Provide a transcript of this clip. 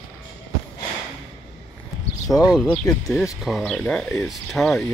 So look at this car. That is tight,